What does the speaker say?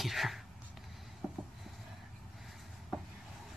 Later.